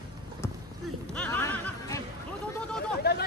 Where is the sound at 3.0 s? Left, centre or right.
Left.